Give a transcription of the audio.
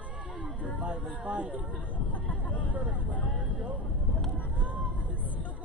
Fight, fight.